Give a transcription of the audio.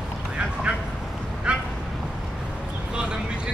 Adelante, ya. Ya. Todos.